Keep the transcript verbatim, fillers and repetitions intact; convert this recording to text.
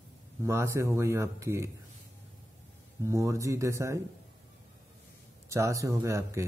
माँ से हो गई आपकी मोरारजी देसाई, चा से हो गए आपके।